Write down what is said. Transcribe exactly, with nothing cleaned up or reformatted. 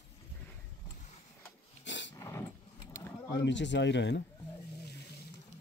वो नीचे से आ ही रहे हैं ना।